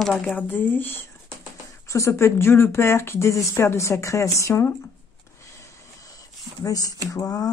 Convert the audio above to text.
On va regarder. Soit ça peut être Dieu le Père qui désespère de sa création. On va essayer de voir.